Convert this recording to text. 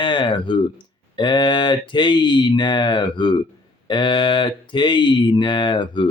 Eteynâhu, eteynâhu.